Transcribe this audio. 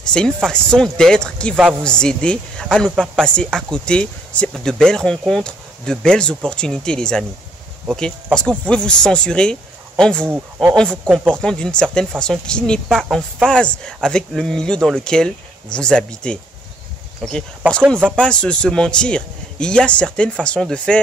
C'est une façon d'être qui va vous aider à ne pas passer à côté de belles rencontres, de belles opportunités, les amis. Ok? Parce que vous pouvez vous censurer en vous comportant d'une certaine façon qui n'est pas en phase avec le milieu dans lequel vous habitez. Ok? Parce qu'on ne va pas se mentir. Il y a certaines façons de faire.